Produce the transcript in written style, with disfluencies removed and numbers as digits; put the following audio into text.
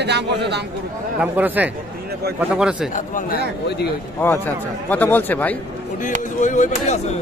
দাম করেছে? কত করেছে? ও আচ্ছা আচ্ছা, কত বলছে ভাই?